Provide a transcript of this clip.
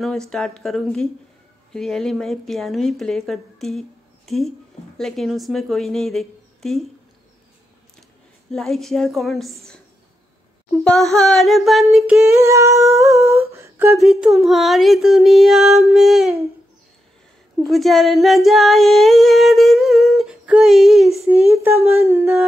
Start करूँगी। Really मैं piano ही play करती थी, लेकिन उसमें कोई नहीं देखती। Like, share, comments. बाहर बन के आओ कभी तुम्हारी दुनिया में, गुजर न जाए ये दिन कोई सी तमन्ना।